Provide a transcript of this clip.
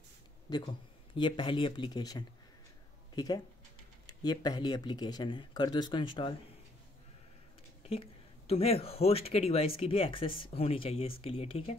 देखो ये पहली एप्लीकेशन, ठीक है, ये पहली एप्लीकेशन है, कर दो इसको इंस्टॉल। ठीक, तुम्हें होस्ट के डिवाइस की भी एक्सेस होनी चाहिए इसके लिए, ठीक है।